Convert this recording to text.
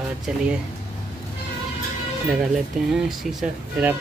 चलिए लगा लेते हैं शीशा, फिर आप।